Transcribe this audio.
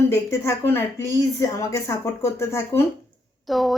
দেখতে থাকুন আর প্লিজ আমাকে সাপোর্ট করতে থাকুন। তো।